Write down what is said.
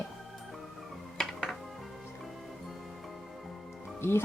이